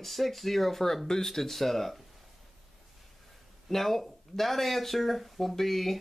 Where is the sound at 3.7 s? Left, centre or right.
Centre.